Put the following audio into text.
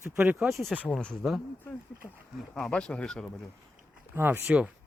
Перекачується, що воно щось, да? Ну, це, типа. А, бачиш, Гриша робить? А, все.